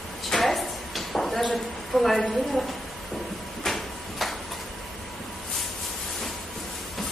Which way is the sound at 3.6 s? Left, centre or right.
Centre.